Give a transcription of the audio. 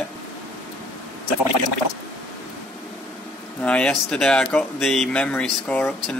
Now yesterday I got the memory score up to